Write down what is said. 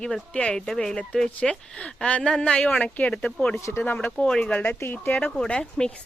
വൃത്തിയായിട്ട് വെയിലത്ത് വെച്ച് നന്നായി ഉണക്കിയെടുത്ത് പൊടിച്ചിട്ട് നമ്മുടെ കോഴികളുടെ തീറ്റയുടെ കൂടെ മിക്സ്.